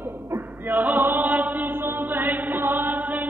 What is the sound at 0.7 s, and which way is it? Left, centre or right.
Chant, right.